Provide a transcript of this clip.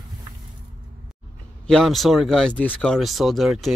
Yeah, I'm sorry guys, this car is so dirty.